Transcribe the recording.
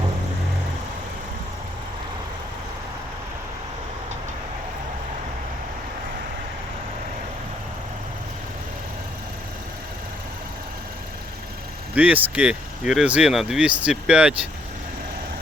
Диски і резина 205.